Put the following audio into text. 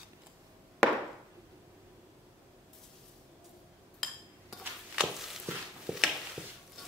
(no speech)